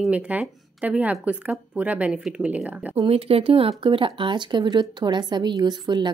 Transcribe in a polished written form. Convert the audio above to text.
में खाएं, तभी आपको इसका पूरा बेनिफिट मिलेगा। उम्मीद करती हूँ आपको मेरा आज का वीडियो थोड़ा सा भी यूज़फुल लगा।